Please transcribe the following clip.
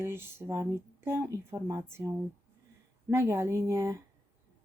Z Wami tę informacją. Megalinie.